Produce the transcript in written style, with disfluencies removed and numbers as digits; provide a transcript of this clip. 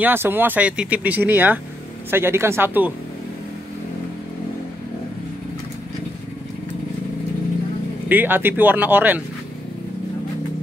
Ya, semua saya titip di sini ya. Saya jadikan satu. Di ATV warna oranye.